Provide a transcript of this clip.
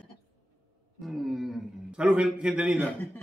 Salud, gente linda.